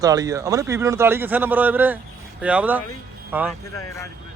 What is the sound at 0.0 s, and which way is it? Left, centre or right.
A man's voice, centre.